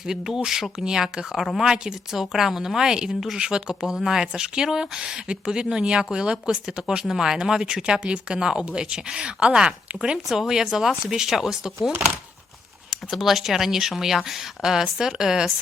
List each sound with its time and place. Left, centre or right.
0.0 s speech: centre
10.2 s speech: centre
10.5 s speech: centre
12.9 s speech: centre